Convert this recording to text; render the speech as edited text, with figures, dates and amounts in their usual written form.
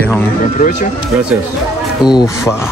Buen provecho. Gracias. Ufa.